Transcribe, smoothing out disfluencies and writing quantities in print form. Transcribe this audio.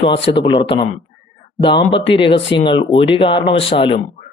വിശ്വാസ്യത പുലർത്തണം. ദാമ്പത്യ രഹസ്യങ്ങൾ ഒരു കാരണവശാലും